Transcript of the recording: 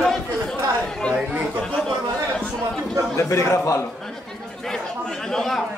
Δεν περιγράφω άλλο.